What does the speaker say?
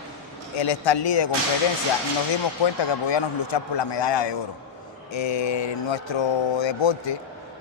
El estar de competencia, nos dimos cuenta que podíamos luchar por la medalla de oro. Nuestro deporte.